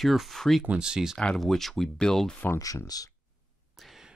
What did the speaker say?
Pure frequencies out of which we build functions.